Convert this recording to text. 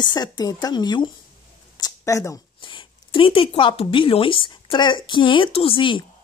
70 mil, perdão, 34 bilhões 500 e